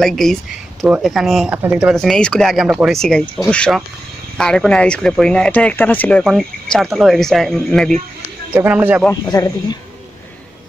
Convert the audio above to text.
Guys. তো এখানে আপনি দেখতে পাচ্ছেন এই স্কুলে আগে আমরা পড়েছি গাইস অবশ্য, আর এখন আর স্কুলে পড়ি না। এটা একতলা ছিল, এখন চারতলা হয়ে গেছে মেবি। তো এখন আমরা যাবো বাসাটার দিকে।